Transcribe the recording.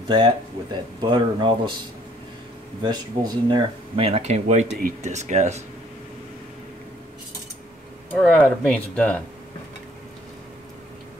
That with that butter and all those vegetables in there. Man, I can't wait to eat this, guys. All right, our beans are done.